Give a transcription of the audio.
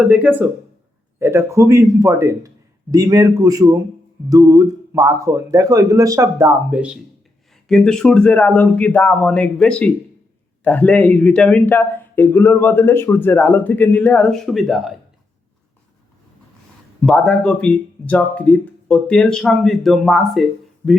দেখেছো? এটা খুবই ইম্পর্টেন্ট। ডিমের কুসুম, দুধ, মাখন, দেখো এগুলোর সব দাম বেশি, কিন্তু সূর্যের আলোর কি দাম অনেক বেশি? তাহলে এই ভিটামিনটা এগুলোর বদলে সূর্যের আলো থেকে নিলে আরো সুবিধা হয়। বাঁধাকপি, যকৃৎ ও তেল সমৃদ্ধ মাছে।